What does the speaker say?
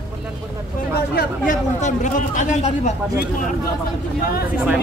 Iya, punten. Berapa pertanyaan tadi, Pak?